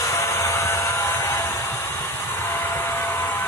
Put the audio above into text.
(no speech)